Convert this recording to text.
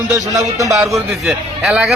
সোনাপুর বার করে দিছে এলাকা।